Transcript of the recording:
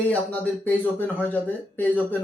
আপনাদের page open হয়ে যাবে। Page open.